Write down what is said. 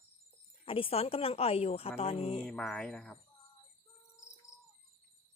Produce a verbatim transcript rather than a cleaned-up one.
อดิศรกำลังอ่อยอยู่ค่ะ มันตอนนี้ ไม่มีไม้นะครับ